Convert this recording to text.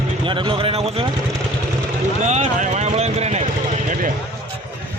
ત્યાં ઢગલો કરી નાખો છો. વાયા કરી નાખ. હેઠે.